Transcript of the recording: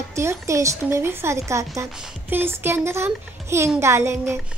और टेस्ट में भी फ़र्क आता है। फिर इसके अंदर हम हींग डालेंगे।